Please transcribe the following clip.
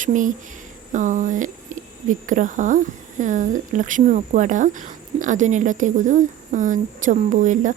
ಲಕ್ಷ್ಮೀ ವಿಗ್ರಹ, ಲಕ್ಷ್ಮೀ ಮುಖವಾಡ ಅದನ್ನೆಲ್ಲ ತೆಗೆದು ಚೊಂಬು ಎಲ್ಲ.